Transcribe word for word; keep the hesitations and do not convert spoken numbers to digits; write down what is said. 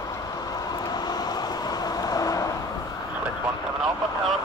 Swiss one seven Alpha, Tower.